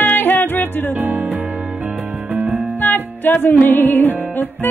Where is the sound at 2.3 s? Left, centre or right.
Right.